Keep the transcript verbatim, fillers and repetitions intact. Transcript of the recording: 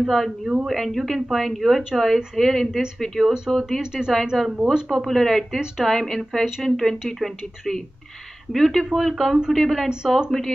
Are new and you can find your choice here in this video. So these designs are most popular at this time in fashion twenty twenty-three. Beautiful, comfortable and soft material.